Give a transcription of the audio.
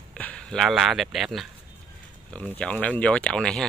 Lạ lạ đẹp đẹp nè. Rồi mình chọn để mình vô cái chậu này ha.